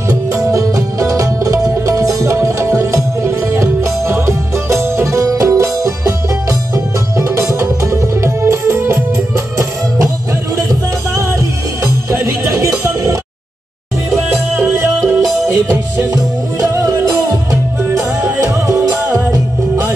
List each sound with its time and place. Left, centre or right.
0.1 s music: right
5.8 s music: right
6.7 s music: right
11.1 s music: right
14.3 s music: right
15.3 s music: right